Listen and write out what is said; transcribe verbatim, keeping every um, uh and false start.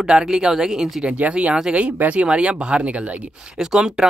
Directly क्या हो जाएगी, इंसिडेंट। जैसे यहाँ से गई वैसे ही हमारे यहाँ बाहर निकल जाएगी। इसको हम।